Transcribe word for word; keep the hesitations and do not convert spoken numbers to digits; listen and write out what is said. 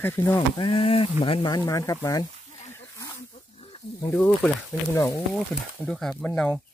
ครับพี่น้องป้าหมานหมานหมานครับหมาน มันดูพุ่นล่ะมันดูพี่น้องโอ้พุ่นล่ะมันดูครับมันเน่า